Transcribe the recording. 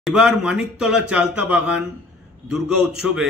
এবার মানিকতলা চালতা বাগান দুর্গা উৎসবে।